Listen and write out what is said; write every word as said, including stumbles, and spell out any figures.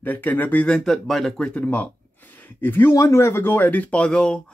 that can be represented by the question mark. If you want to have a go at this puzzle,